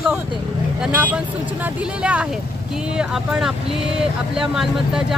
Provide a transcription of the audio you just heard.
होते, त्यांना आपण सूचना दिलेल्या आहेत की आपण आपल्या मालमत्ता ज्या.